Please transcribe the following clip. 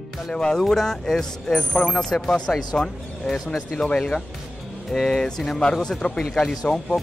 La levadura es para una cepa saison, es un estilo belga. Sin embargo, se tropicalizó un poco.